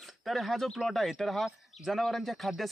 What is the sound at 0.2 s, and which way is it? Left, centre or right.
Speech, centre.